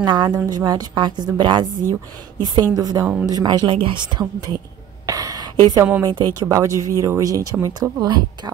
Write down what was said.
Nada, um dos maiores parques do Brasil e sem dúvida um dos mais legais também. Esse é o momento aí que o balde virou, gente, é muito legal.